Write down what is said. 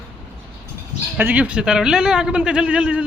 હજી ગિફ્ટ છે તારા. લે લે, આંખ બંધ કર, જલ્દી જલ્દી જલ્દી.